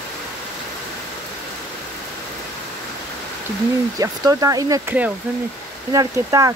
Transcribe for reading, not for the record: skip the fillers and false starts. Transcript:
Και αυτό είναι ακραίο, είναι αρκετά.